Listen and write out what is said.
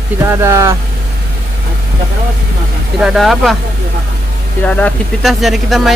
Tidak ada apa? Tidak ada aktivitas, jadi kita main.